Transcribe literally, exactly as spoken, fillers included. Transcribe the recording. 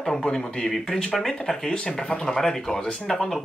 Per un po' di motivi, principalmente perché io ho sempre fatto una marea di cose, sin da quando ero.